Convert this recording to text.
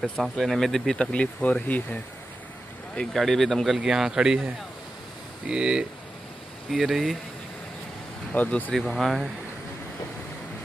सांस लेने में भी तकलीफ़ हो रही है। एक गाड़ी भी दमकल की यहाँ खड़ी है, ये रही, और दूसरी वहाँ है।